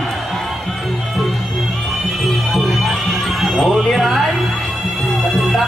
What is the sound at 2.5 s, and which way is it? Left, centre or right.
Music, centre.